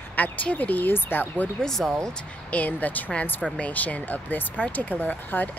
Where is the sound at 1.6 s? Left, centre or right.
Centre.